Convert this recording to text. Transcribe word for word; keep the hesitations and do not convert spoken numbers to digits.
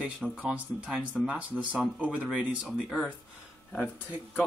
Constant times the mass of the sun over the radius of the Earth. I've got